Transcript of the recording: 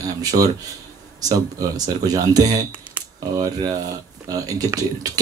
I am sure सब sir को जानते हैं और इनके।